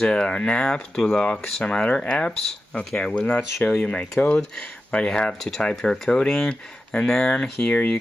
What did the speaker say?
An app to lock some other apps. Okay, I will not show you my code, but you have to type your code in, and then here you